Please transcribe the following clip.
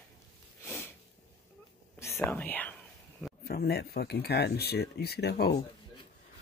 So, yeah. From that fucking cotton shit. You see that hole?